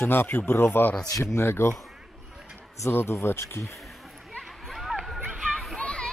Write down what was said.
Napił browara zimnego z lodóweczki.